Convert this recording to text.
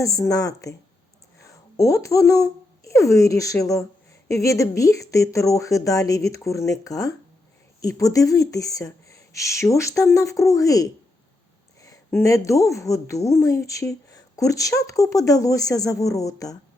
Знати. От воно і вирішило відбігти трохи далі від курника і подивитися, що ж там навкруги. Недовго думаючи, курчатко подалося за ворота.